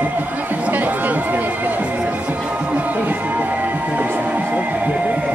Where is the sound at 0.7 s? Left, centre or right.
Right.